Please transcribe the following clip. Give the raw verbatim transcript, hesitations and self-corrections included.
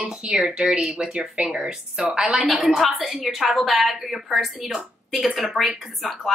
Here dirty with your fingers. So I like that a And you can lot. Toss it in your travel bag or your purse and you don't think it's gonna break because it's not glass.